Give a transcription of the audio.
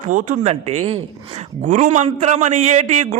పోతుందంటే గురుమంత్రమని ఏటి.